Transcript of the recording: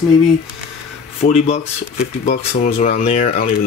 Maybe 40 bucks, 50 bucks, somewhere around there. I don't even